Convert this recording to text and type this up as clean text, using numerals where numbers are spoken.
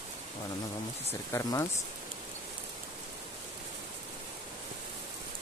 Ahora nos vamos a acercar más.